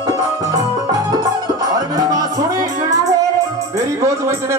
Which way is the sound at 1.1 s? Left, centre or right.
Right.